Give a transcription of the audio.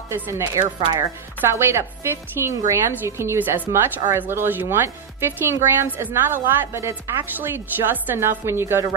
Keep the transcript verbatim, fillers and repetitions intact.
This in the air fryer. So I weighed up fifteen grams. You can use as much or as little as you want. fifteen grams is not a lot, but it's actually just enough when you go to